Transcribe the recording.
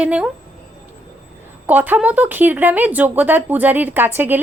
নেও। কথা মতো ক্ষীরগ্রামে যোগ্যতার পূজারীর কাছে গেলে।